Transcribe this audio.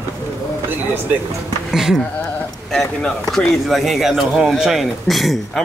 Look at this nigga. Acting up crazy like he ain't got no home training. I'm